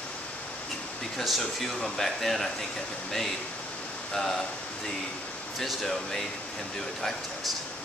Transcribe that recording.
Because so few of them back then, I think, had been made, the FSDO made him do a dive test.